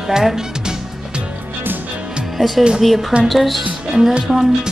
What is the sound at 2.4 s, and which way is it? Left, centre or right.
A woman's voice, centre.